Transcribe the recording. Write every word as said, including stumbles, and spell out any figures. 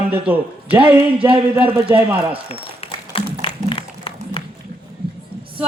देतो. जय हिंद, जय विदर्भ, जय महाराष्ट्र.